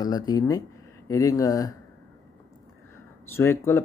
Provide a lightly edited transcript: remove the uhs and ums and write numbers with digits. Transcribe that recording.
කරලා තියෙන්නේ. ඉතින් ස්වෙක් වල.